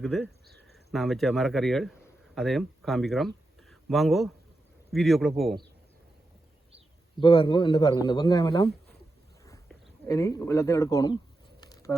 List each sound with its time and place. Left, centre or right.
0.0 s a man's voice: centre
7.2 s a man's voice: left
10.1 s a man's voice: centre
11.6 s a sound: centre